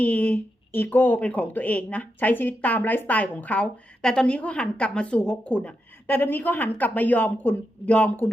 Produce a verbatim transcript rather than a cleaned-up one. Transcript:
อีโก้เป็นของตัวเองนะ ใช้ชีวิตตามไลฟ์สไตล์ของเขา แต่ตอนนี้เขาหันกลับมาสู่ฮกคุณอะแต่ตอนนี้เขาหันกลับมายอมคุณยอมคุณ